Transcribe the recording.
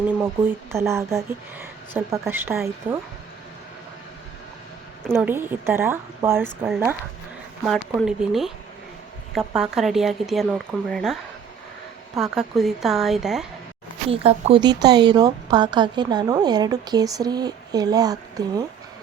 ಮಗು ಇತ್ತಲ್ಲ, ಹಾಗಾಗಿ ಸ್ವಲ್ಪ ಕಷ್ಟ ಆಯಿತು. ನೋಡಿ, ಈ ಥರ ಬಾಲ್ಸ್ಗಳನ್ನ ಮಾಡ್ಕೊಂಡಿದ್ದೀನಿ. ಈಗ ಪಾಕ ರೆಡಿಯಾಗಿದೆಯಾ ನೋಡ್ಕೊಂಬಿಡೋಣ. ಪಾಕ ಕುದೀತಾ ಇದೆ. ಈಗ ಕುದೀತಾ ಇರೋ ಪಾಕಕ್ಕೆ ನಾನು 2 ಕೇಸರಿ ಎಲೆ ಹಾಕ್ತೀನಿ.